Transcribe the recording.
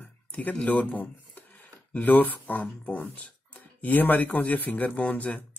ठीक है, lower bone, lower arm bones. ये हमारी कौन सी है? फिंगर बोन्स हैं।